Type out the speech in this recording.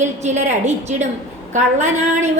ചിലരടിച്ചിടും കള്ളനാണിവ.